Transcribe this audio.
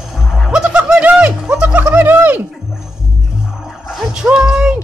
What the fuck am I doing? What the fuck am I doing? I'm trying.